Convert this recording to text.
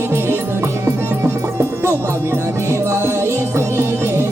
जेजुरी, तुम्हा विना देवा येसुनी.